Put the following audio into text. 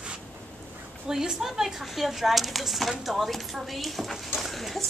Will you sign my copy of Dragons of Spring Dawning for me? Yes.